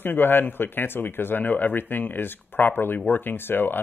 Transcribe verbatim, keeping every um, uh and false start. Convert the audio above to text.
I'm gonna go ahead and click cancel because I know everything is properly working, so I